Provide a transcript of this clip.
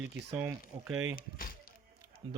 Silniki są ok.